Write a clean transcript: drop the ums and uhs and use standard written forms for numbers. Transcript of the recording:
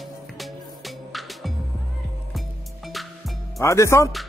À descendre.